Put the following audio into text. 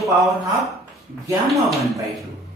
Power half gamma 1 by 2.